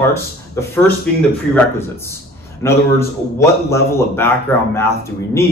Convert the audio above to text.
Parts, the first being the prerequisites. In other words, what level of background math do we need?